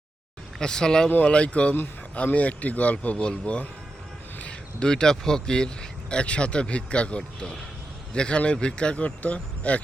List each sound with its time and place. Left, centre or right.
0.6 s a man's voice: centre
7.2 s a man's voice: centre; by 9.8 s left